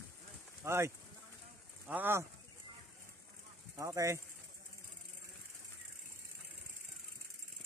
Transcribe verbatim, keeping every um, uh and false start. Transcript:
Ay. Ah. Ah. Okay.